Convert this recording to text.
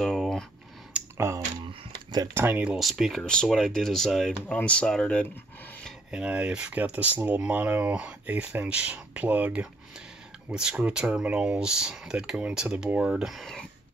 That tiny little speaker. So what I did is I unsoldered it, and I've got this little mono 1/8 inch plug with screw terminals that go into the board.